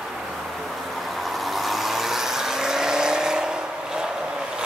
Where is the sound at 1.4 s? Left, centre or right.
Centre.